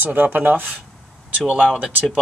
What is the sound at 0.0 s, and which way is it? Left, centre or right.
Speech, right.